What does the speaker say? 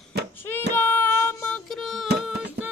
Shri Ramakrishna.